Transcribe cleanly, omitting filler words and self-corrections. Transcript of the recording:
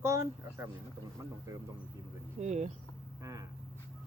ก่อน เอาซ้ำนี่มันต้องเติมตรงนี้พิมพ์ขึ้น เออ ห้า